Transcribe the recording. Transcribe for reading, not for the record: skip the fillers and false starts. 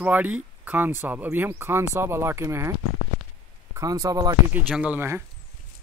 वाड़ी खान साहब, अभी हम खान साहब इलाके में हैं, खान साहब इलाके के जंगल में हैं।